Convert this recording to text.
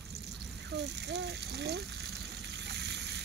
조주.